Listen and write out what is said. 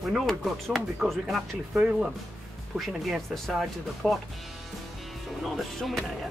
We know we've got some because we can actually feel them pushing against the sides of the pot. So we know there's some in here.